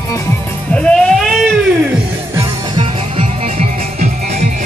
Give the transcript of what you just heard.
Hello!